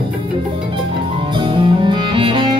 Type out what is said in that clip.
(no speech)